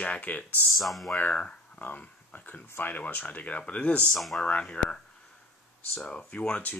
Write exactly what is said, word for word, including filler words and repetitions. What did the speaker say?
Jacket somewhere. Um, I couldn't find it when I was trying to dig it up, but it is somewhere around here. So if you wanted to.